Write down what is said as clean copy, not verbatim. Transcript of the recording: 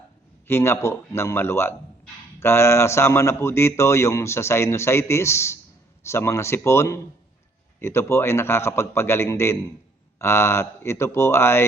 Hinga po ng maluwag. Kasama na po dito yung sa sinusitis, sa mga sipon, ito po ay nakakapagpagaling din. At ito po ay